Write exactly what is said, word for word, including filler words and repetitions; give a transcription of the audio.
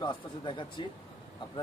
আস্তে আস্তে দেখাচ্ছি আপনারা।